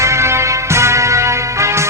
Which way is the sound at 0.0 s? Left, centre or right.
Right.